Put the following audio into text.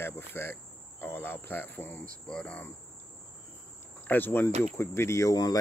Effect, all our platforms. But I just want to do a quick video on